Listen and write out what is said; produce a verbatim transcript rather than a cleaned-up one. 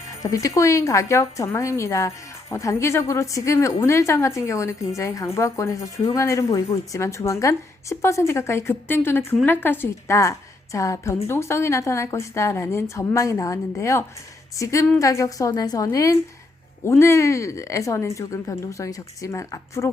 자, 비트코인 가격 전망입니다. 어, 단기적으로 지금의 오늘장 같은 경우는 굉장히 강보합권에서 조용한 흐름 보이고 있지만 조만간 십 퍼센트 가까이 급등 또는 급락할 수 있다. 자, 변동성이 나타날 것이다 라는 전망이 나왔는데요. 지금 가격선에서는 오늘에서는 조금 변동성이 적지만 앞으로